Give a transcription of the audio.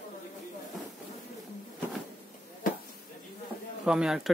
তো আমি আরেকটা।